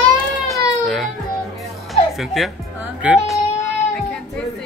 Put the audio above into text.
Yeah. Cynthia? Huh? Good? I can't taste.